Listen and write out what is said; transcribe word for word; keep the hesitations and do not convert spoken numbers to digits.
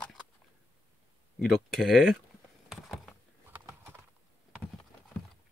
이렇게.